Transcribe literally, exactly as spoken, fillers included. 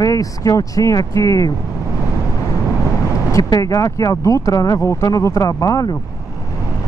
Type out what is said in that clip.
Vez que eu tinha que, que pegar aqui a Dutra, né, voltando do trabalho.